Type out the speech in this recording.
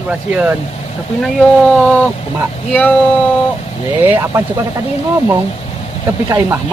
Ulah sieun. Tapi na yo, Kumaha? Yo. Ye, apa coba tadi ngomong. Tapi ka imah.